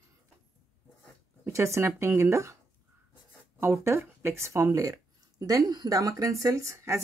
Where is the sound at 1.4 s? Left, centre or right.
Right.